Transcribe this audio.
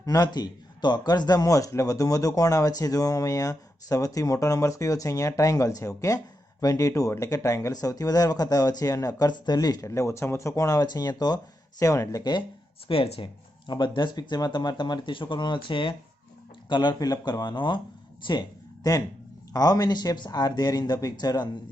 નથી. તો occurs the most એટલે વધુમાં વધુ કોણ આવે છે? જો અહીંયા સૌથી મોટો નંબર કયો છે? અહીંયા ટ્રાયંગલ છે, ઓકે, 22, એટલે કે ટ્રાયંગલ સૌથી વધારે વખત આવે છે. અને occurs the list એટલે ઓછામાં ઓછો કોણ આવે છે અહીંયા? તો 7, એટલે કે સ્ક્વેર છે. આ બધા જ પિક્ચરમાં તમારે તમારી રીતે શું કરવાનો છે? Colour fill up કરવાનો છે. Then how many shapes are there in the picture?